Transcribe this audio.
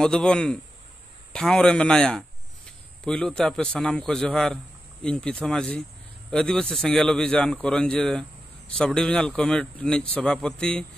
मधुबन ठाव रे मेनाया। पुइलु ते आपे सानाम को जोहार। इन पिथो माझी आदिवासी सेंगेल अभियान करंजिया sub divisional committee सभापति।